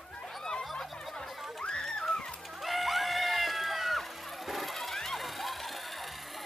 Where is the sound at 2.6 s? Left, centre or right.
Centre.